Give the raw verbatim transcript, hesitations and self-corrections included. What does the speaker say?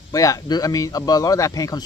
But yeah, I mean, but a lot of that pain comes